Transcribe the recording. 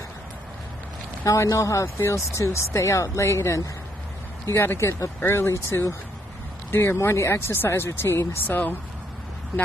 Now I know how it feels to stay out late and you got to get up early to do your morning exercise routine. So now.